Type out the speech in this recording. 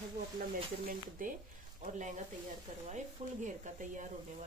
वो अपना मेजरमेंट दे और लहंगा तैयार करवाए। फुल घेर का तैयार होने वाला।